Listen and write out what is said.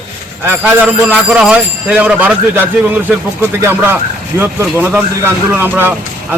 কাজ আরম্ভ না করা হয়, তাহলে আমরা ভারতীয় জাতীয় কংগ্রেসের পক্ষ থেকে আমরা বৃহত্তর গণতান্ত্রিক আন্দোলন আমরা।